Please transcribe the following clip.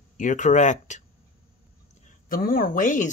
You're correct. The more ways